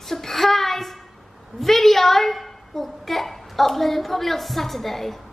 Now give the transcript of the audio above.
Surprise video will get uploaded probably on Saturday.